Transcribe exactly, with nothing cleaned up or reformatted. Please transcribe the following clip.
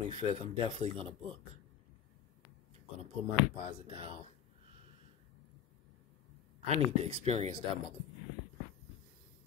twenty-fifth, I'm definitely gonna book. I'm gonna put my deposit down. I need to experience that mother.